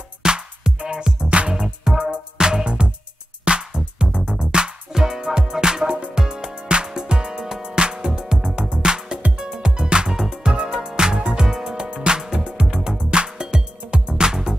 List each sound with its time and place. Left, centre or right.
0.2 s music: centre
2.3 s music: centre